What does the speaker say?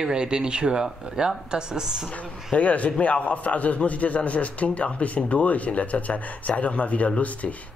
Ray, den ich höre. Ja, das ist. Ja, das wird mir auch oft, also das muss ich dir sagen, das klingt auch ein bisschen durch in letzter Zeit. Sei doch mal wieder lustig.